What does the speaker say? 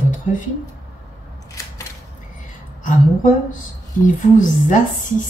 Votre vie amoureuse, il vous assiste.